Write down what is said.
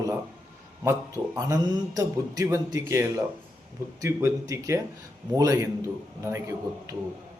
ಮತ್ತು ಅನಂತ ಬುದ್ಧಿವಂತಿಕೆಯ ಮೂಲ ಎಂದು ನನಗೆ ಗೊತ್ತು.